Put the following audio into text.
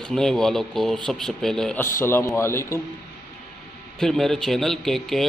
देखने वालों को सबसे पहले अस्सलाम वालेकुम, फिर मेरे चैनल के।